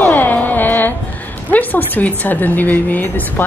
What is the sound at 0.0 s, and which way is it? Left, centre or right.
Music, left.